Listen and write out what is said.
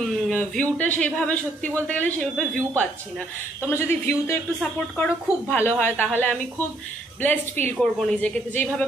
ভিউটা সেইভাবে সত্যি বলতে গেলে সেইভাবে ভিউ পাচ্ছি না। তোমরা যদি ভিউতে একটু সাপোর্ট করো খুব ভালো হয়, তাহলে আমি খুব ব্লেসড ফিল করবো নিজেকে। তো যেইভাবে।